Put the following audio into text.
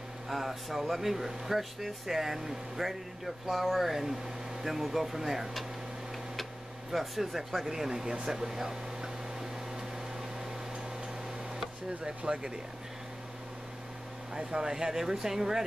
So let me crush this and grind it into a flour, and then we'll go from there. Well, as soon as I plug it in, I guess that would help. As soon as I plug it in. I thought I had everything ready.